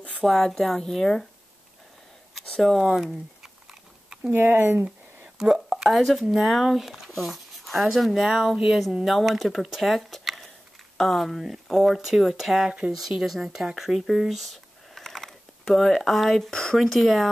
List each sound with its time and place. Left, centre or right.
0.2 s a woman's voice: centre
2.6 s speech: centre
4.3 s speech: right
4.8 s a sound: centre
5.5 s speech: centre